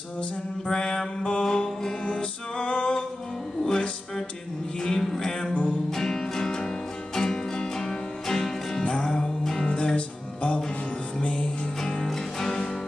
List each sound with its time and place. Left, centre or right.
0.7 s mantra: centre
1.4 s music: centre
8.8 s music: left
9.9 s music: left; by 12.6 s centre